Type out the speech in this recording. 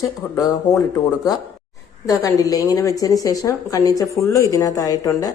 Whole ഇട്ട് കൊടുക്കുക. ഇതാ കണ്ടില്ലേ, ഇങ്ങനെ വെച്ചതിന് ശേഷം കണ്ണീച്ച ഫുള്ള് ഇതിനകത്തായിട്ടുണ്ട്.